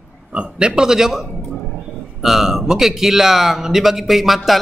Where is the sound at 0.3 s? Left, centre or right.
Right.